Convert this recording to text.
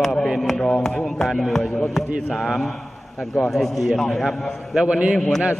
เป็นรองผู้กำกับหน่วยเฉพาะกิจที่ 3 ท่านก็ให้เกียรตินะครับ แล้ววันนี้หัวหน้า